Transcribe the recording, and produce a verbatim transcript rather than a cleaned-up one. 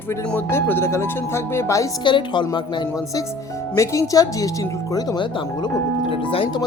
ওয়েটের মধ্যে প্রতিটা কালেকশন থাকবে বাইশ carat hallmark nine one six making charge GST include করে তোমাদের দামগুলো বলবো। প্রতিটা ডিজাইন। তোমাদের।